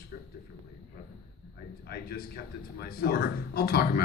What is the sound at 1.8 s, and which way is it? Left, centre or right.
Speech, left.